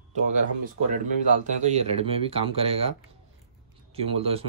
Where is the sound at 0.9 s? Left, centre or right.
Right.